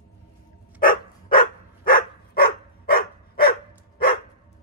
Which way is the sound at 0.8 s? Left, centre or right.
Left.